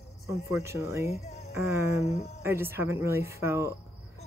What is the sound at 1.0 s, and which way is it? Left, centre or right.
Music, left.